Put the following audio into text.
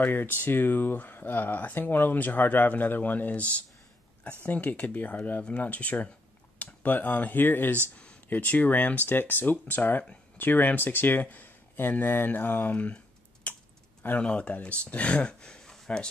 Are your two, I think one of them is your hard drive, another one is, I think it could be your hard drive, I'm not too sure. But here is your two RAM sticks. Oops, sorry. Two RAM sticks here, and then I don't know what that is.